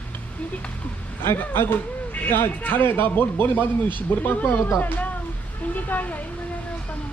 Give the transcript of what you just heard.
Hindi. 아이고, 아이고, 야, 잘해. 나 머리 만지면 씨, 머리 빵빵하겠다. Na lang. Hindi kaya. Eh, wala na pa.